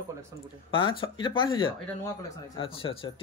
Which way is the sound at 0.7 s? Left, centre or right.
Centre.